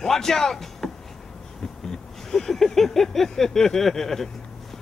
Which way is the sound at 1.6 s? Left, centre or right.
Centre.